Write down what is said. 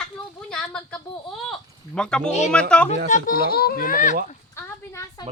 Taklobo niya, magkabuo. Magkabuo man to. Binasag ko lang. Hindi mo makuha. Ah, binasag.